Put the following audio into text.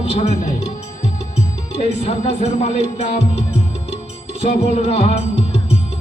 শোনে নাই। এই সার্কাসের মালিক নাম সবল রাহান।